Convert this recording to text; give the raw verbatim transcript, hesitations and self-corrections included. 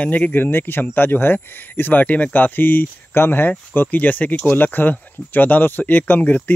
यानी कि गिरने की क्षमता जो है इस वैरायटी में काफ़ी कम है, क्योंकि जैसे कि कोलख चौदह दो सौ एक कम गिरती।